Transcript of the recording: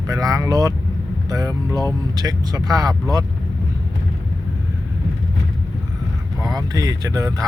ไปล้างรถ เติมลมเช็คสภาพรถ พร้อมที่จะเดินทาง